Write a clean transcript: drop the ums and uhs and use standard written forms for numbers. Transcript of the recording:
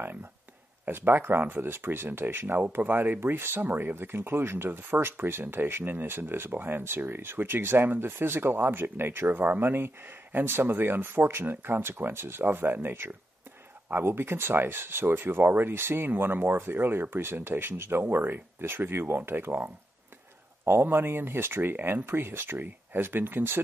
As background for this presentation, I will provide a brief summary of the conclusions of the first presentation in this Invisible Hand series, which examined the physical object nature of our money and some of the unfortunate consequences of that nature. I will be concise, so if you've already seen one or more of the earlier presentations, don't worry, this review won't take long. All money in history and prehistory has been considered